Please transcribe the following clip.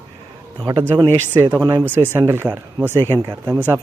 তো হঠাৎ যখন এসছে তখন আমি বলছি ওই স্যান্ডেল কার? বলছে এখানকার। তো আমি বলছি।